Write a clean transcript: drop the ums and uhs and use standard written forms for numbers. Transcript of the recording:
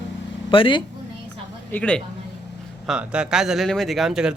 परी इकडे. हां, तर काय झालेलं आहे माहिती आहे का आमच्या घरचं?